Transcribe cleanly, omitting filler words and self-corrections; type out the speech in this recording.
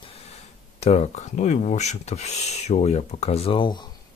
Так, ну и в общем-то все я показал.